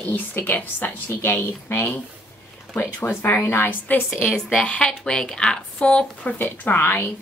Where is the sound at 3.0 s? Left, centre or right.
Left.